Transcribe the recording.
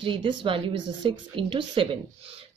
3, this value is a 6 into 7.